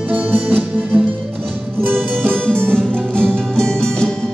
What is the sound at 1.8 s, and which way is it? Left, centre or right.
Music, right.